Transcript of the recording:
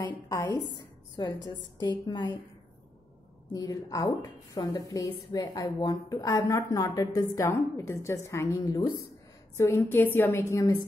My eyes, so I'll just take my needle out from the place where I want to. I have not knotted this down, it is just hanging loose. So in case you are making a mistake.